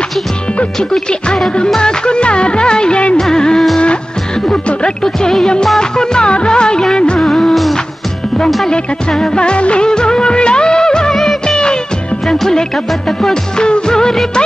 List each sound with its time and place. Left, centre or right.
1.8 s music of bollywood: left
3.2 s music: centre
5.0 s music: centre
5.8 s music of bollywood: centre
7.2 s music of bollywood: centre
9.3 s music of bollywood: left
11.4 s music: left